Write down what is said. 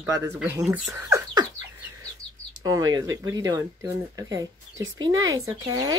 Butter's wings. Oh my goodness, wait, what are you doing? Doing this? Okay, just be nice, okay?